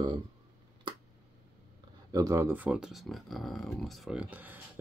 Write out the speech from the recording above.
Eldorado Fortress, man, I almost forgot.